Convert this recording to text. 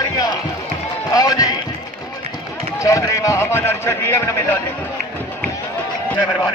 आओ जी चौधरी मोहम्मद अरशद जी अपना मिला जी। मेहरबानी।